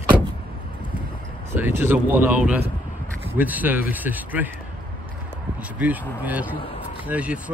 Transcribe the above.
So it is a one owner with service history. It's a beautiful vehicle. There's your